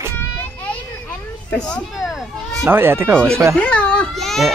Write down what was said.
Nå ja, det kan jo også være. Derovre? Ja.